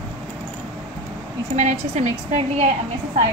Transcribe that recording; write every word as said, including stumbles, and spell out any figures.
इसे मैंने अच्छे से मिक्स कर लिया है। अब मैं इसे साइड।